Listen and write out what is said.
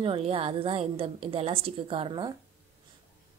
இல்லையா, அதுதான் இந்த எலாஸ்டிக்கு காரணம்.